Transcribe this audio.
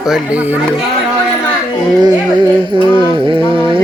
చెప్పలేను.